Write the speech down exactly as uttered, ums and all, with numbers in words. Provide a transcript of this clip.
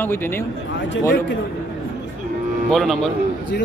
कोई देने हो? बोलो बोलो नंबर।